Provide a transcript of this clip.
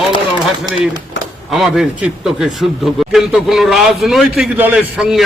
মৌলানা ভাসানীর আমাদের চিত্তকে শুদ্ধ, কিন্তু কোন রাজনৈতিক দলের সঙ্গে।